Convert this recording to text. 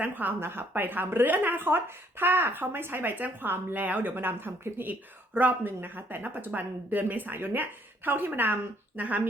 จ้งความนะคะ ไปทำหรืออนาคต ถ้าเขาไม่ใช้ใบแจ้งความแล้วเดี๋ยวมาดามทำคลิปให้อีกรอบหนึ่งนะคะ แต่ณปัจจุบันเดือนเมษายนเนี้ยเท่าที่มาดามนะคะ